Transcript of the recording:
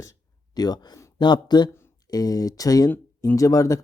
Diyor. Ne yaptı? Çayın ince bardak.